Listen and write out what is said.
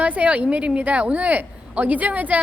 안녕하세요. 이멜입니다. 오늘 이재용 회장.